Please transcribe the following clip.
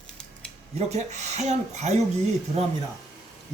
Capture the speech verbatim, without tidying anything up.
이렇게 하얀 과육이 드러납니다.